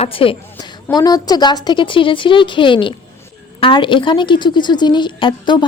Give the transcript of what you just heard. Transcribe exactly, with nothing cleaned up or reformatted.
আছে, মনে হচ্ছে গাছ থেকে ছিঁড়ে ছিঁড়েই খেয়ে নিই। আর এখানে কিছু কিছু জিনিস এত।